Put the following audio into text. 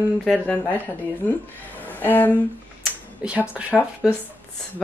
Und werde dann weiterlesen. Ich habe es geschafft bis